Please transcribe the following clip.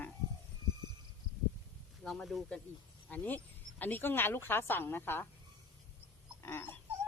เรามาดูกันอีก อันนี้ก็งานลูกค้าสั่งนะคะ